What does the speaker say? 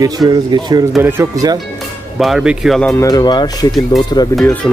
Geçiyoruz, geçiyoruz. Böyle çok güzel barbekü alanları var. Şu şekilde oturabiliyorsunuz.